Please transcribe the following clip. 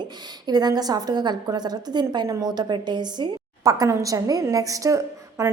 ఈ విధంగా సాఫ్ట్గా కలుపుకున్న తర్వాత దీనిపైన మూత పెట్టేసి పక్కన ఉంచండి. నెక్స్ట్ మనం